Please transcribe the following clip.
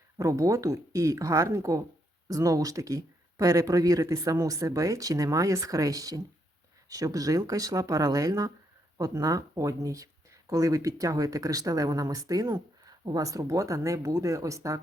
Роботу і гарненько, знову ж таки, перепровірити саму себе, чи немає схрещень, щоб жилка йшла паралельно одна одній. Коли ви підтягуєте кришталеву намистину, у вас робота не буде ось так.